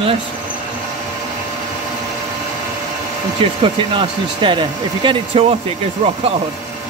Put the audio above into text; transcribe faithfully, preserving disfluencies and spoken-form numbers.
This and just cut it nice and steady. If you get it too hot, it goes rock hard.